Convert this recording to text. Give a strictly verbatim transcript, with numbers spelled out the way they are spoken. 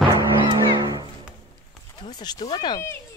Тося, что там?